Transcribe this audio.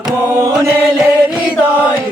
মন এলে হৃদয়।